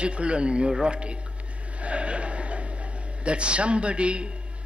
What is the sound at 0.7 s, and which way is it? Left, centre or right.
Speech, right.